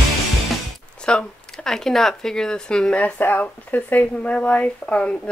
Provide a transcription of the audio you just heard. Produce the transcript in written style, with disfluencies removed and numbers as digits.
So, I cannot figure this mess out to save my life.